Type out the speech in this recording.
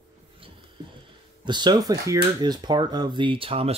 The sofa here is part of the Thomas